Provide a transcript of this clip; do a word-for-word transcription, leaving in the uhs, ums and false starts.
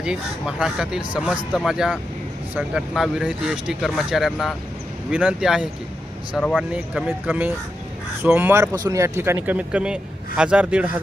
माझी महाराष्ट्रातील समस्त माझ्या संघटना विरहित एस टी कर्मचाऱ्यांना विनंती आहे की सर्वांनी कमीत कमी सोमवारपासून या ठिकाणी कमीत कमी हजार दीड हजार.